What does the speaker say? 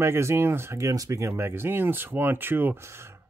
Magazines. Again, speaking of magazines, want to